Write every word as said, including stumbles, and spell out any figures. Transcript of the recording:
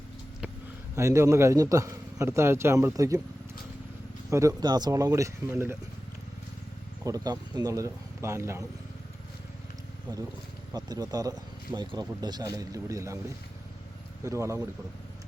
അതിന്റെ ഒന്ന് കഴിഞ്ഞിട്ട് അടുത്ത ആഴ്ച ആകുമ്പോഴത്തേക്കും ഒരു രാസവളം കൂടി മണ്ണിൽ കൊടുക്കാം എന്നുള്ളൊരു പ്ലാനിലാണ്. ഒരു പത്തിരുപത്താറ് മൈക്രോ ഫുഡ് ശാല എല്ലുപൊടി എല്ലാം കൂടി ഒരു വളം കൂടി കൊടുക്കും.